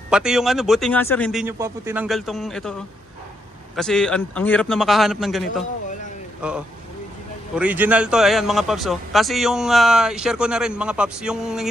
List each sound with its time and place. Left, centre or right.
0.1 s a man's voice: centre
3.7 s a man's voice: centre
6.4 s a man's voice: centre